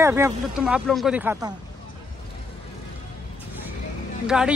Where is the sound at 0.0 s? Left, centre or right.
Centre.